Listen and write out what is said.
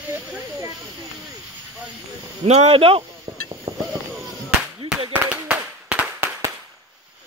No, I don't. You just gave me one.